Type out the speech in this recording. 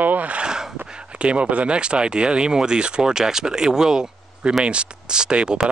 I came up with the next idea, even with these floor jacks, but it will remain stable. But